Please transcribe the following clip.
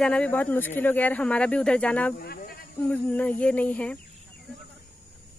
जाना भी बहुत मुश्किल हो गया और हमारा भी उधर जाना ये नहीं है।